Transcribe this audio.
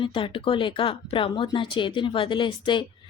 తట్టుకోలేక ప్రమోద్ నా చేతిని వదిలేస్తే.